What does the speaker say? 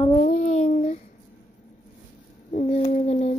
Following. And then we're gonna